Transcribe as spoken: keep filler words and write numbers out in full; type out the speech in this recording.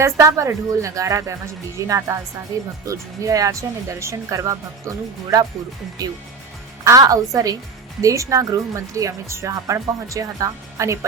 રસ્તા પર ઢોલ, નગારા તેમજ ડીજેના તાલ સાથે ભક્તો ઝૂમી રહ્યા છે અને દર્શન કરવા ભક્તોનું ઘોડાપૂર ઉમટ્યું. આ અવસરે દેશના ગૃહમંત્રી અમિત શાહ પણ પહોંચ્યા હતા અને.